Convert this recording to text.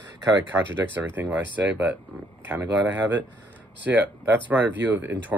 Kind of contradicts everything what I say, but I'm kind of glad I have it. So yeah, that's my review of